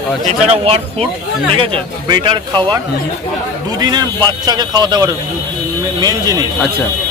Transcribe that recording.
এছাড়া work food, ঠিক আছে, বেটার খাবার, দুদিনের বাচ্চাকে খাওয়াতে পারবে, মেন জিনিস। আচ্ছা।